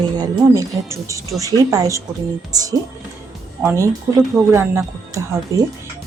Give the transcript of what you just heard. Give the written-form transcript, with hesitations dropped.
গেলে আমি এখানে চষেই পায়েস করে নিচ্ছি। অনেকগুলো ভোগ রান্না করতে হবে।